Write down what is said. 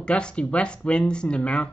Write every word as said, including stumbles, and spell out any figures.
Gusty west winds in the mountains.